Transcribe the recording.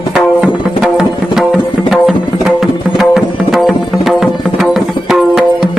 (no speech)